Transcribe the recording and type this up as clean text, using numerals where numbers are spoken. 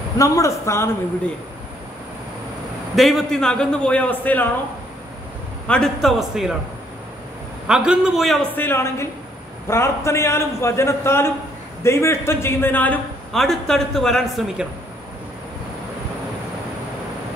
നമ്മുടെ സ്ഥാനം എവിടെയാണ്? ദൈവത്തിൽ നിന്ന് അകന്നുപോയ അവസ്ഥയിലാണോ, അടുത്ത അവസ്ഥയിലാണോ? അകന്നുപോയ അവസ്ഥയിലാണെങ്കിൽ പ്രാർത്ഥനയാലും വചനത്താലും ദൈവേഷ്ടം ചെയ്യുന്നതിനാലും അടുത്തടുത്ത് വരാൻ ശ്രമിക്കണം.